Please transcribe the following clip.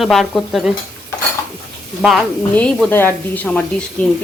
বার করতে হবে, বার নেই বোধহয় আর ডিশ, আমার ডিশ কিনতে।